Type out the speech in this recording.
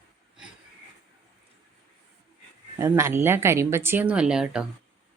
അത് നല്ല കരിമ്പച്ചയൊന്നും അല്ല കേട്ടോ.